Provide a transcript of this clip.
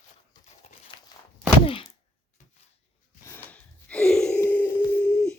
Ne.